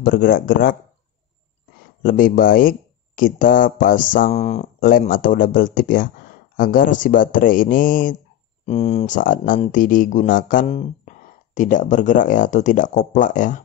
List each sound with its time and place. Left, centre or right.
0.0 s speech: left
2.0 s speech: left